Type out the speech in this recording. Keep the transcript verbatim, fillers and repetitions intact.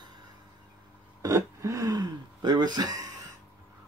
They were saying.